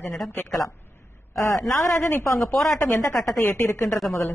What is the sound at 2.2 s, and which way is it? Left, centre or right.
Speech, left.